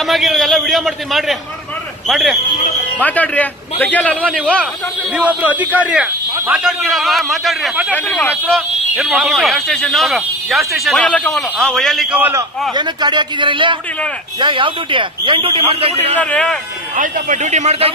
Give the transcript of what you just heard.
ಆಗಿರೋದೆಲ್ಲ video ಮಾಡ್ತೀನಿ, ಮಾಡ್ರಿ ಮಾಡ್ರಿ, ಮಾತಾಡ್ರಿ. ತೆಗಿಯಲ್ಲ ಅಲ್ವಾ ನೀವು? ನೀವೊಬ್ರು ಅಧಿಕಾರಿ, ಮಾತಾಡ್ತೀರಲ್ವಾ? ಮಾತಾಡ್ರಿ. ಏನ್ರಿ ನಿಮ್ಮ ಹೆಸರು? ಯಾವ ಸ್ಟೇಷನ್? ಯಾವ ಸ್ಟೇಷನ್? ವೈಯಾಲಿಕಾವಲ್. ಏನಕ್ಕೆ ಗಾಡಿ ಹಾಕಿದೀರ ಇಲ್ಲಿ? ಯಾವ ಡ್ಯೂಟಿ? ಏನ್ ಡ್ಯೂಟಿ ಮಾಡ್ತಾ ಇದ್ದೀರಾ? ಆಯ್ತಪ್ಪ, ಡ್ಯೂಟಿ ಮಾಡ್ತಾ.